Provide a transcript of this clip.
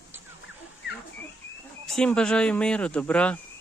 Всім бажаю миру, добра.